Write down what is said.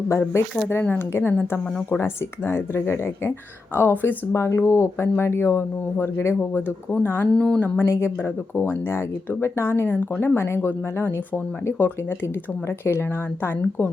ಬರಬೇಕಾದ್ರೆ ನನಗೆ ನನ್ನ ತಮ್ಮನೂ ಕೂಡ ಸಿಕ್ಕಿದ ಎದುರುಗಡೆಗೆ. ಆಫೀಸ್ ಬಾಗಿಲು ಓಪನ್ ಮಾಡಿ ಅವನು ಹೊರಗಡೆ ಹೋಗೋದಕ್ಕೂ ನಾನು ನಮ್ಮ ಮನೆಗೆ ಬರೋದಕ್ಕೂ ಒಂದೇ ಆಗಿತ್ತು. ಬಟ್ ನಾನೇನು ಅಂದ್ಕೊಂಡೆ, ಮನೆಗೆ ಹೋದ್ಮೇಲೆ ಅವನಿಗೆ ಫೋನ್ ಮಾಡಿ ಹೋಟ್ಲಿಂದ ತಿಂಡಿ ತೊಗೊಂಬರಕ್ಕೆ ಹೇಳೋಣ ಅಂತ ಅಂದ್ಕೊಂಡು.